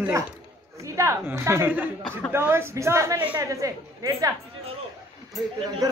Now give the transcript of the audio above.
सीधा सीधा बिस्तर में लेटा है जैसे, लेट जा।